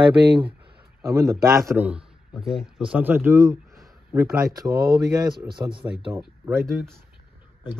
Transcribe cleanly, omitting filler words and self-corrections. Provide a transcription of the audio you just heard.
Driving, I'm in the bathroom, okay? So sometimes I do reply to all of you guys, or sometimes I don't, right, dudes? Like